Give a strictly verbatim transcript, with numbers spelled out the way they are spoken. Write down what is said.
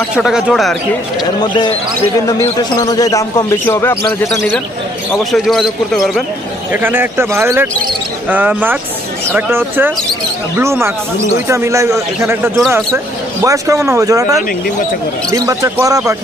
আটশো টাকা জোড়া আর কি। এর মধ্যে বিভিন্ন মিউটেশন অনুযায়ী দাম কম বেশি হবে, আপনারা যেটা নেবেন অবশ্যই যোগাযোগ করতে পারবেন। এখানে একটা ভায়োলেট মাস্ক আর একটা হচ্ছে ব্লু মাস্ক, দুইটা মিলাই এখানে একটা জোড়া আছে। বয়স কেমন হবে জোড়াটা? ডিম বাচ্চা করা। ডিম বাচ্চা করা পাখি।